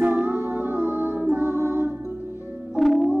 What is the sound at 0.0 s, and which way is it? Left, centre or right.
Music, right.